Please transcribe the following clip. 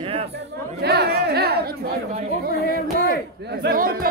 Yes. Yes. Overhand right.